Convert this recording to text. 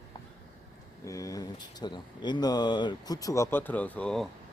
예, 주차장. 옛날 구축 아파트라서.